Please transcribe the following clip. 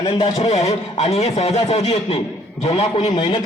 आनंदाश्रू आहे आणि हे सहजासहजी येत नाही. जेव्हा कोणी मेहनत.